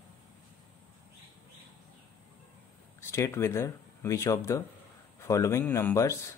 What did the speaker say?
State whether which of the following numbers.